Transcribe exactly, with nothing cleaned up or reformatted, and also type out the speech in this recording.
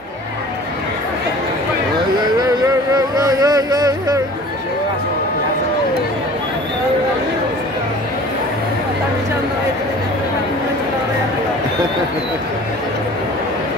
Ay, ay, ay, ay, ay, ay, ay, ay, ay.